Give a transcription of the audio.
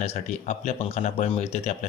साठी आपल्या पंखांना बळ मिळते ते आपल्या.